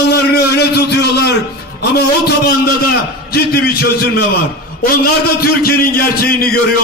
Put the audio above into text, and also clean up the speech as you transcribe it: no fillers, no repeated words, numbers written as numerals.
Öyle tutuyorlar ama o tabanda da ciddi bir çözülme var. Onlar da Türkiye'nin gerçeğini görüyor.